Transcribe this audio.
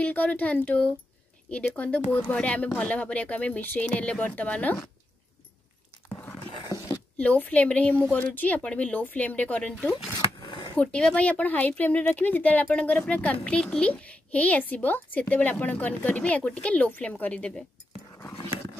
Feel କରୁଥାନ୍ତୁ। ଇଏ ଦେଖନ୍ତୁ, ବହୁତ ବଢ଼ିଆ ଆମେ ଭଲ ଭାବରେ ୟାକୁ ଆମେ ମିଶାଇ ନେଲେ। ବର୍ତ୍ତମାନ ଲୋ ଫ୍ଲେମ୍ରେ ହିଁ ମୁଁ କରୁଛି, ଆପଣ ବି ଲୋ ଫ୍ଲେମ୍ରେ କରନ୍ତୁ। ଫୁଟିବା ପାଇଁ ଆପଣ ହାଇ ଫ୍ଲେମ୍ରେ ରଖିବେ। ଯେତେବେଳେ ଆପଣଙ୍କର ପୁରା କମ୍ପ୍ଲିଟଲି ହେଇ ଆସିବ, ସେତେବେଳେ ଆପଣ କ'ଣ କରିବେ, ୟାକୁ ଟିକେ ଲୋ ଫ୍ଲେମ୍ କରିଦେବେ।